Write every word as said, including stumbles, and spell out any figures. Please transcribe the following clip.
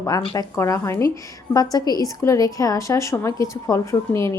Unpack করা হয়নি। বাচ্চাকে স্কুলে রেখে আসার সময় কিছু ফল ফ্রুট নিয়ে।